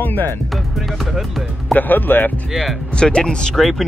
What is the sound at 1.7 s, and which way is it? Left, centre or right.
Speech, left.